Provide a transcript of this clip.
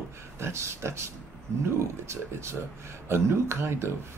That's new. It's a new kind of